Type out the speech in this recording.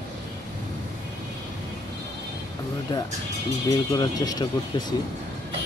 আমরা এটা বের করার চেষ্টা করতেছি।